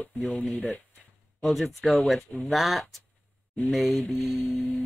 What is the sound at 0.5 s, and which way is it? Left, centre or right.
Speech, left.